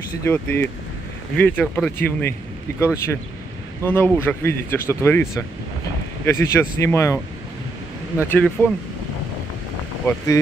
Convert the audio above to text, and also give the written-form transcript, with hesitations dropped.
Идет и ветер противный. И, короче, ну на лужах видите, что творится. Я сейчас снимаю на телефон. Вот, и